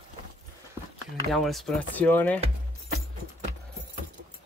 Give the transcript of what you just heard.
Riprendiamo l'esplorazione.